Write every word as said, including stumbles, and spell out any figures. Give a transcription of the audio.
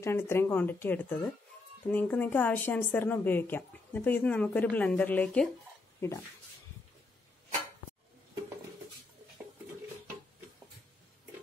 ഇത്രയും ക്വാണ്ടിറ്റി എടുത്തത്. അപ്പം നിങ്ങൾക്ക് നിങ്ങൾക്ക് ആവശ്യാനുസരണം ഉപയോഗിക്കാം. അപ്പോൾ ഇത് നമുക്കൊരു ബ്ലെൻഡറിലേക്ക് ഇടാം.